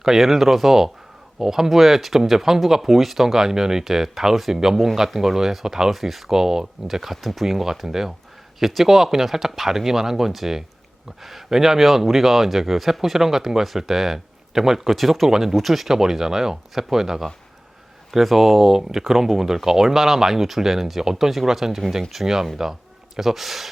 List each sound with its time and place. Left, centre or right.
0.2 s speech: centre
4.4 s speech: centre
4.6 s speech: centre
5.9 s speech: centre
6.3 s speech: centre
6.9 s speech: centre
14.8 s speech: centre
15.3 s speech: centre
15.5 s speech: centre